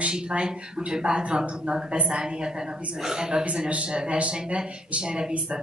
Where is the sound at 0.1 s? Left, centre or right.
Right.